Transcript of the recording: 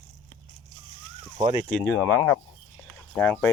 พอได้กินอยู่หรอมั้งครับ ย่างไป